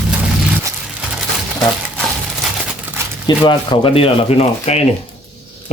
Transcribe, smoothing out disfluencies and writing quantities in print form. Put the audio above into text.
ครับ คิดว่าเขาก็ดีแล้วล่ะพี่น้องไก่นี่